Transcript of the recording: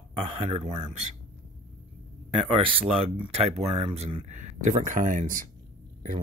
100 worms. Or slug type worms and different kinds.